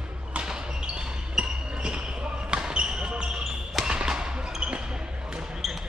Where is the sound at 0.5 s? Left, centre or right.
Right.